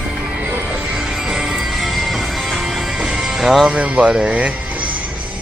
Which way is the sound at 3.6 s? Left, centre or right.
Right.